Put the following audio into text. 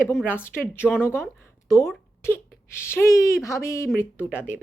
এবং রাষ্ট্রের জনগণ তোর ঠিক সেইভাবেই মৃত্যুটা দেবে।